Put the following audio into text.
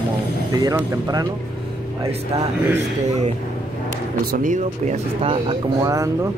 Como pidieron temprano, ahí está el sonido, pues ya se está acomodando.